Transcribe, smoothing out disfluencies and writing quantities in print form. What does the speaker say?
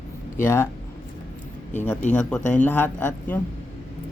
Kaya ingat-ingat po tayong lahat at yun.